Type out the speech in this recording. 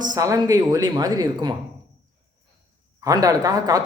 சலங்கை ஒலி மாதிரி இருக்குமா. ஆண்டாளுக்காக.